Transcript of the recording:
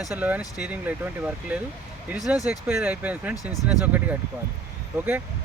కానీ స్టీరింగ్లో ఎటువంటి వర్క్ లేదు. ఇన్సూరెన్స్ ఎక్స్పైర్ అయిపోయింది ఫ్రెండ్స్, ఇన్సూరెన్స్ ఒకటి కట్టుకోవాలి. ఓకే.